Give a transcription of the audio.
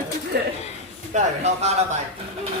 ได้เข้าข้างแล้วไป